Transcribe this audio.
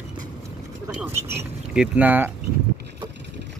Gitna.